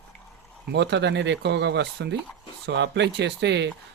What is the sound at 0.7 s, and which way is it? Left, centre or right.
Speech, right.